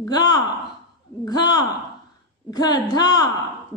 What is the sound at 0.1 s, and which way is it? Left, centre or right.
A woman's voice, centre.